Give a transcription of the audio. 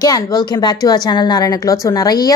And welcome back to our channel Narayana Cloth. So நிறைய